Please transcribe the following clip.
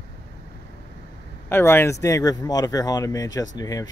Hi Ryan, it's Dan Griffin from AutoFair Honda, Manchester, New Hampshire.